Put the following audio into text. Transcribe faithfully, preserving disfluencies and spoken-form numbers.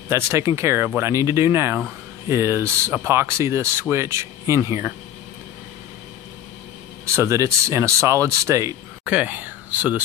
That's taken care of. What I need to do now is epoxy this switch in here so that it's in a solid state. Okay, so the